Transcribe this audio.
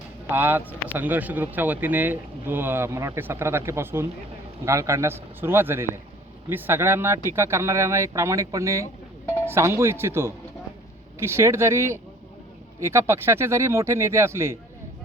आज संघर्ष ग्रुपच्या वतीने मला वाटते 17 तारखेपासून गाळ काढण्यास सुरुवात झालेली आहे. मी सगळ्यांना, टीका करणाऱ्यांना एक प्रामाणिकपणे सांगू इच्छितो की शेठ जरी एका पक्षाचे जरी मोठे नेते असले.